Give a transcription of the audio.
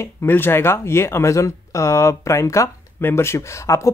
मिल जाएगा ये Amazon prime का मेंबरशिप। आपको।